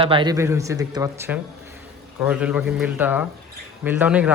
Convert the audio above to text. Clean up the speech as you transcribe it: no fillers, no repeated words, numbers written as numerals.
বাইরে বের হয়েছে, দেখতে পাচ্ছেন ককাটেল পাখির মেলটা অনেক।